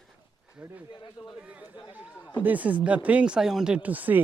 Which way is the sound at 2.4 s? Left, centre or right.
Centre.